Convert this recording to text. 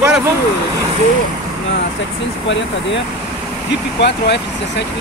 Agora vamos Lisboa na 740D, Jeep 4 OF 17.